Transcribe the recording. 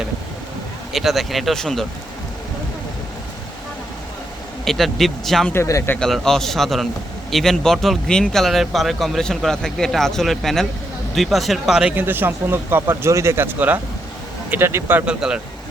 এটা দেখেন, এটাও সুন্দর। এটা ডিপ জাম টাইপের একটা কালার, অসাধারণ। Even bottle green কালারের পাড়ের কম্বিনেশন করা থাকবে। এটা আঁচলের প্যানেল, দুই পাশের পাড়ে কিন্তু সম্পূর্ণ কপার জরি দিয়ে কাজ করা। এটা deep purple colour.